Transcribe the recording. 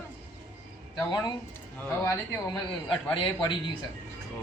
ચવાણું હવે આલી તે અમે અઠવાડિયે પડી ગયું છે.